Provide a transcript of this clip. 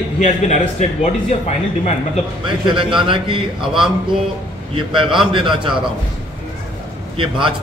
He has been arrested. What is your final demand? मतलब मैं Telangana की आवाम को ये पैगाम देना चाह रहा हूँ कि भाजपा।